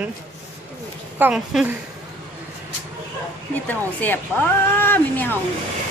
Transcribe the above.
กล้อง มีแต่ของแซ่บบ่ มีของ